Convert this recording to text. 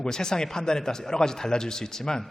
혹은 세상의 판단에 따라서 여러 가지 달라질 수 있지만.